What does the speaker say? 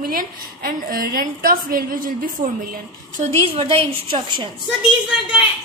Million and rent of railways will be 4 million. So these were the instructions. So these were the